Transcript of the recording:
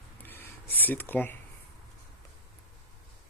Сітку.